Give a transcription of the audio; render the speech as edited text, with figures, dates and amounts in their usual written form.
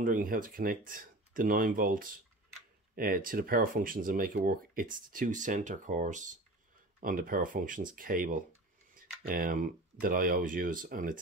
Wondering how to connect the 9 volt to the PowerFunctions and make it work. It's the two center cores on the PowerFunctions cable that I always use, and